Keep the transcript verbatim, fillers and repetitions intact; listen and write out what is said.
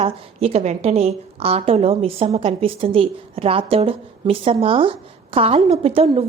ఇక వెంటనే ఆటోలో మిస్సమ్మ కనిపిస్తుంది. రాథోడ్, మిస్సమ్మ, కాలు నొప్పితో నువ్వు.